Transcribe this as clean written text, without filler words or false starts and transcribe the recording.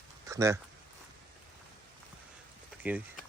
Тхне. Такий.